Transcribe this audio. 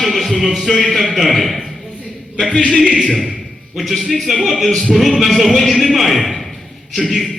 Воно все і так далі. Так ви ж дивіться, очисних споруд на заводі немає, щоб їх.